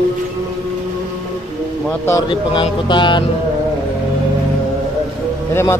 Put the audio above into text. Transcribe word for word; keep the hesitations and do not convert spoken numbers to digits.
Motor di pengangkutan. Ini motor.